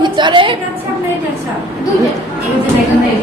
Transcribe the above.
ভিতরে।